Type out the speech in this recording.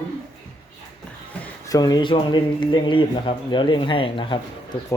ช่วงนี้ช่วงเร่งรีบนะครับ เดี๋ยวเร่งให้นะครับทุกคน